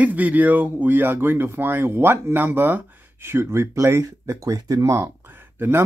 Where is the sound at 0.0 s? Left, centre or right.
Centre.